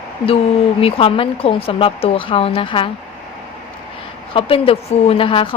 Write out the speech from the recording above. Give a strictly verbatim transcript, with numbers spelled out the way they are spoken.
ดูมีความมั่นคงสำหรับตัวเขานะคะ เขาเป็น The Fool นะคะ